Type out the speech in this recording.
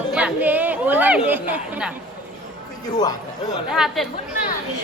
เนี่ย เด้โอลันเด้ น่ะ คืออยู่อ่ะ ไปหาเต้นพุ่นน่ะ